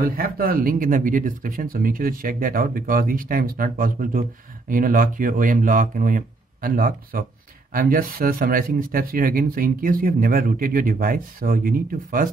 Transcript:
I will have the link in the video description, so make sure to check that out, because each time it's not possible to, you know, lock your OEM lock and OEM unlock. So I'm just summarizing steps here again. So in case you have never rooted your device, so you need to first